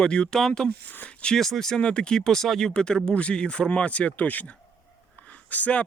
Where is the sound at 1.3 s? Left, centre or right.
Centre.